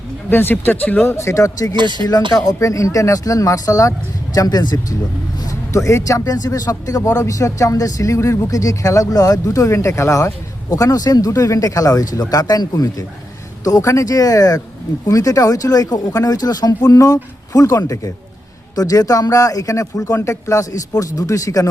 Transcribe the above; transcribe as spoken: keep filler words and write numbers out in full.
চ্যাম্পিয়নশিপটা ছিল সেটা হচ্ছে গিয়ে Sri Lanka Open International Martial Art Championship ছিল। তো এই চ্যাম্পিয়নশিপের সব থেকে বড় বিষয় হচ্ছে, আমাদের শিলিগুড়ির বুকে যে খেলাগুলো হয়, দুটো ইভেন্টে খেলা হয়, ওখানেও সেম দুটো ইভেন্টে খেলা হয়েছিল, কাতা অ্যান্ড কুমিতে। তো ওখানে যে কুমিতেটা হয়েছিল, ওখানে হয়েছিল সম্পূর্ণ ফুল কন্ট্যাক্টে। তো যেহেতু আমরা এখানে ফুল contact plus sports দুটোই শেখানো।